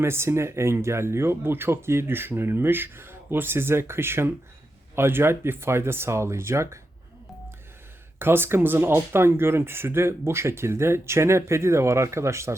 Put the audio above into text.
Engelliyor. Bu çok iyi düşünülmüş. Bu size kışın acayip bir fayda sağlayacak. Kaskımızın alttan görüntüsü de bu şekilde. Çene pedi de var arkadaşlar.